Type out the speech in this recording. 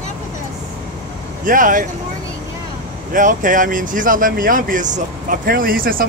Up with us. Yeah. In the morning, yeah. Yeah, okay. I mean, he's not letting me on because apparently he said something.